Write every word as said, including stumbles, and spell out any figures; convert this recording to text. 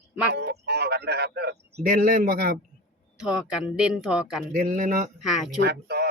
มัก เอาพอกันนะครับเด้อ เด่นเล่นบ่ครับ ทอกันเด่นทอกัน เด่นเลยเนาะ ห้าชุด มักต่อ